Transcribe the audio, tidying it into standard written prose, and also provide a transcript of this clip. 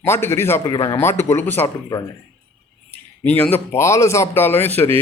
மாட்டுக்கறி சாப்பிட்டுக்கிறாங்க, மாட்டு கொழுப்பு சாப்பிட்டுக்கிறாங்க. நீங்கள் வந்து பாலை சாப்பிட்டாலும் சரி.